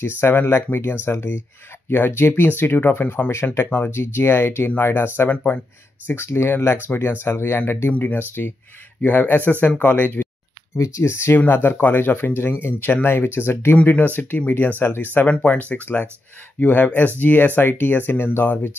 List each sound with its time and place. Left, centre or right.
0.0 s speech: left
10.8 s speech: left
11.3 s speech: left
13.8 s speech: left
15.2 s speech: centre